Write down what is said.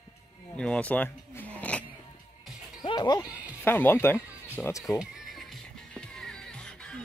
You don't want to slide? Alright, well, found one thing, so that's cool.